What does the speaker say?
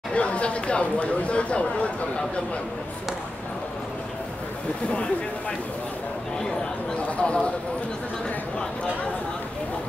没有人下去跳舞啊，有人下去跳舞就会打比较慢。